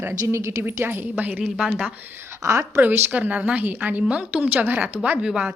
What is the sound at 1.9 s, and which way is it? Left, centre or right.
Speech, right.